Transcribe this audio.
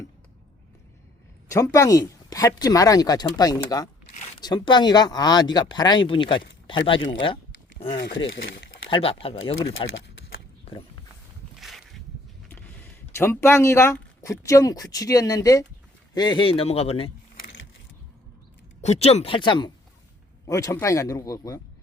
전빵이 밟지 말라니까. 전빵이 니가. 전빵이가, 아, 니가 바람이 부니까 밟아주는 거야? 어, 그래, 그래. 밟아, 밟아. 여기를 밟아. 그럼. 전빵이가 9.97이었는데, 헤헤, 넘어가 버네. 9.835. 전빵이가 누르고 있고요.